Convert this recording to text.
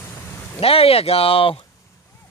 There you go.